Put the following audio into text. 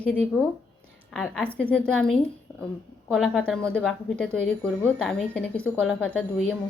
দিব। আর আজকে যেহেতু আমি কলা পাতার মধ্যে ভাপা পিঠা তৈরি করব, তা আমি এখানে কিছু কলা পাতা ধুয়ে।